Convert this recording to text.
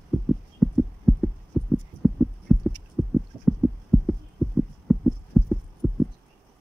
(no speech)